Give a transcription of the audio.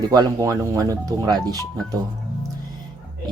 Hindi ko alam kung anong ano tong radish na to.